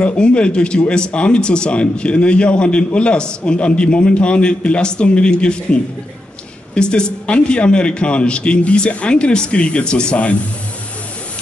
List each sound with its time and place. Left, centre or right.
0.2 s speech: left